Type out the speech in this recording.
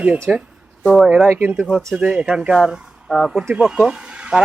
দিয়েছে। তো এরাই কিন্তু হচ্ছে যে এখানকার কর্তৃপক্ষ। তারা।